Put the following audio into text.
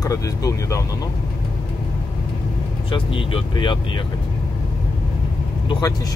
Здесь был недавно, но сейчас не идет, приятно ехать. Духотища.